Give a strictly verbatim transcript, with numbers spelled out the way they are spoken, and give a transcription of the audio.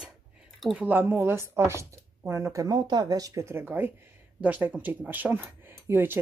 Ufulla e mollës është, unë nuk e mota, veç pjo tregoj, do shtë e kom qitë ma shumë, jo i.